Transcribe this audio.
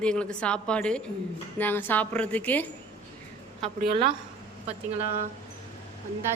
எங்களுக்கு சாப்பாடு நாங்கள் சாப்பிட்றதுக்கு அப்படியெல்லாம் பார்த்தீங்களா வந்தா.